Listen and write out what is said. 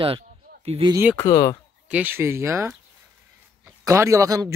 Biberiye kı. Geç ver ya. Gar ya bakın.